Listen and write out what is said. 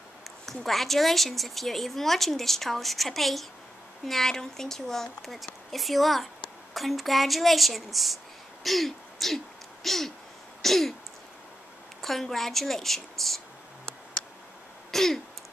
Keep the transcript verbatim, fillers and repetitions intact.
Congratulations if you're even watching this, Charles Trippy. No, I don't think you will, but if you are, congratulations. Congratulations.